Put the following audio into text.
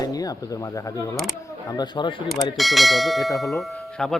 নিয়ে আপনাদের মাঝে হাজির হলাম। আমরা সরাসরি বাড়িতে চলে যাব। এটা হলো সাভার।